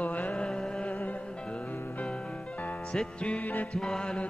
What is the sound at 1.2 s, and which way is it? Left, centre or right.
Music, centre.